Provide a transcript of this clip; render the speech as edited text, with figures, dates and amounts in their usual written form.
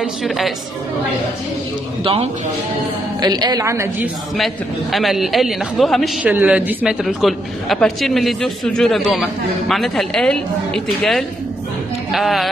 L sur S. Donc L عندنا 10 متر، اما L اللي ناخذوها مش ال 10 متر الكل، à partir من les deux soudures هذوما، معناتها L est égal.